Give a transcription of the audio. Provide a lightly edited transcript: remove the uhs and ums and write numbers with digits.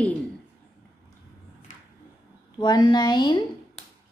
1 9.